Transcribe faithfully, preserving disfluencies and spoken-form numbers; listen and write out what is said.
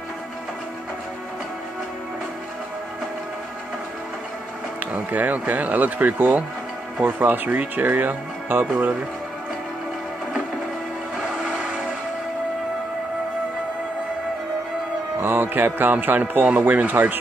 Okay, okay, that looks pretty cool. Hoarfrost Reach area, hub or whatever. Oh, Capcom trying to pull on the women's heartstrings.